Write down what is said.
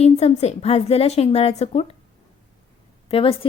3 चमचे भाजलेल्या शेंगदाण्याचं कूट. व्यवस्थित.